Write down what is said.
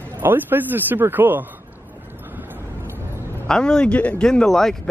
All these places are super cool. I'm really getting to like